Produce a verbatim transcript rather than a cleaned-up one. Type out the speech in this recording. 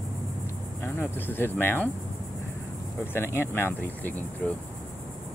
I don't know if this is his mound or if it's an ant mound that he's digging through.